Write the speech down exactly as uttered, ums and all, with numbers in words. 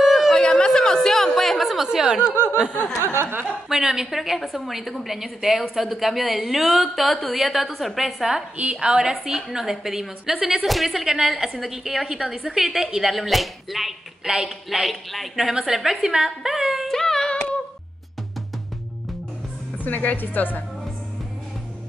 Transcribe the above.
Oiga, más emoción, pues, más emoción. Bueno, mami, espero que hayas pasado un bonito cumpleaños y te haya gustado tu cambio de look, todo tu día, toda tu sorpresa. Y ahora sí, nos despedimos. No se olviden suscribirse al canal haciendo clic ahí abajito donde dice suscríbete y darle un like. Like, like, like, like. Nos vemos en la próxima. Bye. Chao. Es una cara chistosa.